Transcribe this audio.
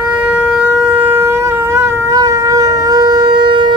(no speech)